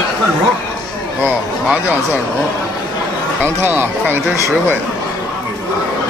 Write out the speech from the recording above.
蒜蓉。哦，麻酱蒜蓉，羊汤啊，看看真实惠。